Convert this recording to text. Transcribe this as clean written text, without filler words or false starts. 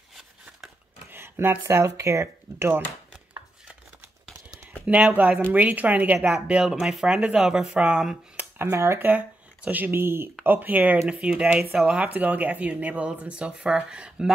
And that's self-care done. Now, guys, I'm really trying to get that bill, but my friend is over from America, so she'll be up here in a few days. So I'll have to go and get a few nibbles and stuff for.